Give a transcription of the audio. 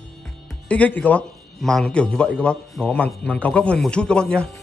XX thì các bác, màn nó kiểu như vậy các bác. Đó, màn cao cấp hơn một chút các bác nhá.